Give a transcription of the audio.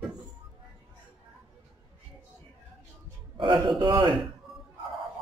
Fala, seu Antônio.